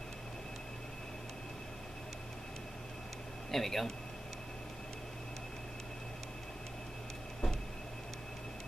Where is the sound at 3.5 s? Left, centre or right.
Centre.